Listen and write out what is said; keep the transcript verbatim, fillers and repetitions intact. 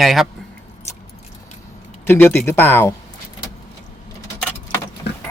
งครับ ทึ่งเดียวติดหรือเปล่า